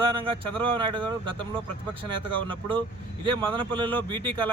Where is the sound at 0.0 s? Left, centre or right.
Centre.